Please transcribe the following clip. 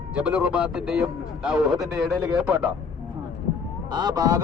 ജബലുർ റുമാത്തിന്റെയും ആ ഉഹദിന്റെ ഇടയിൽ ഗ്യാപ്പുണ്ടോ? ആ ഭാഗം.